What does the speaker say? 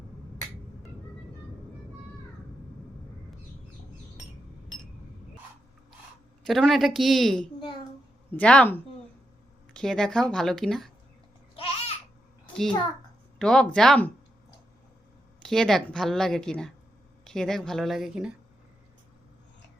ছোটো মানে এটা কি? জাম? খেয়ে দেখাও ভালো কি না। কি টক জাম? খেয়ে দেখ ভালো লাগে কি না, খেয়ে দেখ ভালো লাগে কি না।